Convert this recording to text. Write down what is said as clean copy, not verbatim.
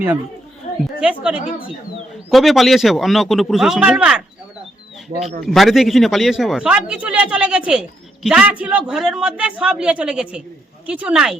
আমি শেষ করে দিচ্ছি। কবে পালিয়েছে অন্য কোনো পুরুষের সঙ্গে? মঙ্গলবার। বাড়িতে কিছু নিয়ে পালিয়েছে আবার? সব কিছু নিয়ে চলে গেছে, যা ছিল ঘরের মধ্যে সব নিয়ে চলে গেছে, কিছু নাই।